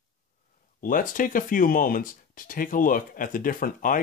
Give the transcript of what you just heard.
Let's take a few moments to take a look at the different